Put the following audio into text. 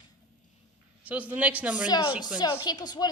So it's the next number in the sequence. So k plus 1.